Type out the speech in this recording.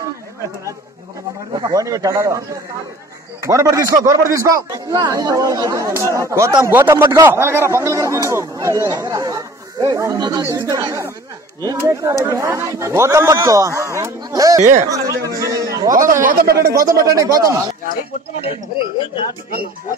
గోనపడి తీసుకో, గోనపడి తీసుకో. గోతం గోతం పట్టుకో. గోతం పట్టుకో. గోతం పెట్టండి, గోతం పెట్టండి, గోతం.